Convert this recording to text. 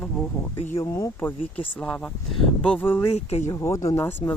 Богу, йому повіки слава, бо велике Його до нас милосердя.